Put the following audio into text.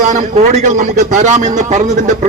കോടികൾ നമുക്ക് തരാമെന്ന് പറഞ്ഞതിന്റെ.